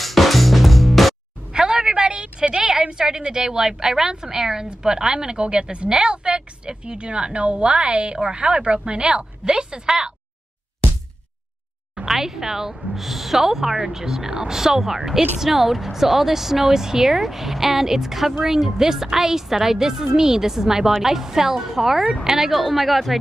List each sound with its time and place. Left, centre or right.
0.0 s music: centre
1.5 s a sound: right
2.8 s a woman's voice: centre
12.1 s a woman's voice: centre